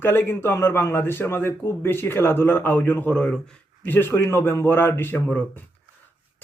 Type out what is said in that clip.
শীতকালে কিন্তু আমরার বাংলাদেশের মাঝে খুব বেশি খেলাধুলার আয়োজন করা অয়, বিশেষ করি নভেম্বর আর ডিসেম্বরত।